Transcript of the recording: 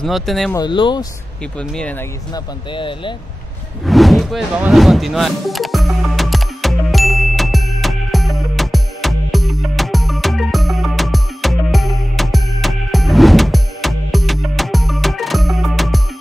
No tenemos luz y pues miren, aquí es una pantalla de LED. Y pues vamos a continuar.